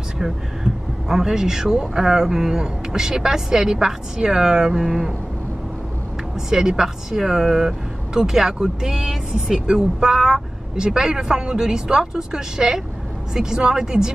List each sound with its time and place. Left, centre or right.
0.2 s speech: centre
6.3 s speech: centre